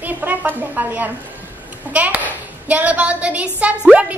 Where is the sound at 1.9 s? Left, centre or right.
Centre.